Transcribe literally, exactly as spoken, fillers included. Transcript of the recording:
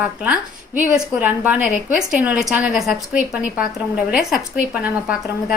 பார்க்கலாம். வியூவர்ஸ்க்கு ஒரு அன்பான ரெக்வெஸ்ட், என்னோட சேனலை சப்ஸ்கிரைப் பண்ணி பார்க்குறவங்கள விட சப்ஸ்கிரைப் பண்ணாமல் பார்க்குறவங்க தான்.